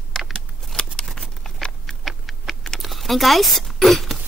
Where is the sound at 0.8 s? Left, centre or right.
Centre.